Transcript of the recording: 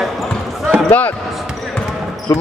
Not.